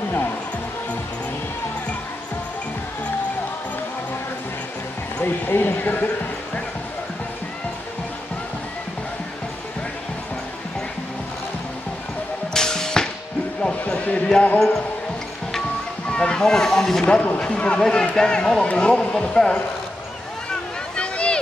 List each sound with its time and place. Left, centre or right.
5.2 s speech: left
12.5 s music: centre
13.6 s basketball bounce: left
16.1 s speech: centre
17.0 s speech: left
20.9 s a sound: left